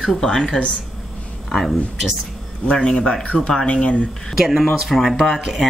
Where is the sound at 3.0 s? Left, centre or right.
Left.